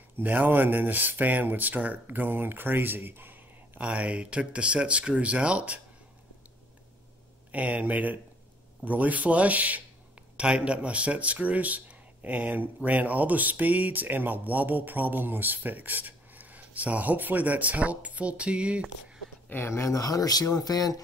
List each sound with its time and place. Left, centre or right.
0.2 s speech: right
3.8 s speech: right
7.5 s speech: right
10.3 s speech: right
19.5 s speech: left